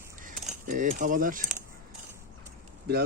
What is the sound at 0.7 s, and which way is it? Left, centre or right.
Speech, right.